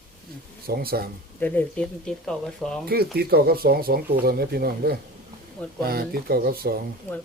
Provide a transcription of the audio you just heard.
23 แต่เลขติดมันติดเก้ากับสอง คือติดเก้ากับสองสองตัวเท่านั้นพี่น้องเด้อ งวดก่อน ติดเก้ากับสอง งวด